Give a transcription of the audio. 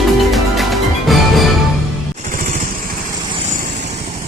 (no speech)